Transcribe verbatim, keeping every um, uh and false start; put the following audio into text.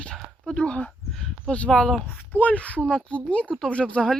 Подруга позвала в Польщу на клубніку, то вже взагалі.